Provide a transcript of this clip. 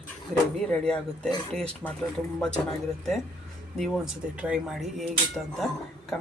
Gravy ready ಆಗುತ್ತೆ. Taste ಮಾತ್ರ ತುಂಬ ಚೆನ್ನಾಗಿರುತ್ತೆ. ನೀವು ಒಂದ್ಸತಿ ಟ್ರೈ ಮಾಡಿ ಹೇಗಿತ್ತು ಅಂತ.